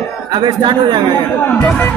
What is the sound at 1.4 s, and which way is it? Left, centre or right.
Speech, centre.